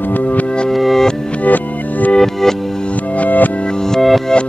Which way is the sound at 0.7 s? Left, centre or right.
Centre.